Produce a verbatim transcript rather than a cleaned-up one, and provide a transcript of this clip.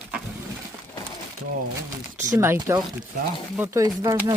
To jest Trzymaj to, Pyca. bo to jest ważna.